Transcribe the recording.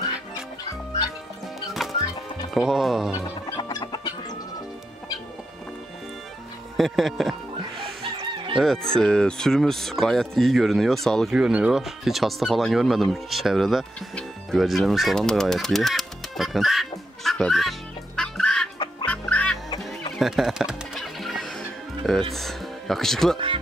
Oo. Evet, sürümüz gayet iyi görünüyor, sağlıklı görünüyor. Hiç hasta falan görmedim çevrede. Güvercinlerimiz falan da gayet iyi. Bakın, süperler. Evet, yakışıklı.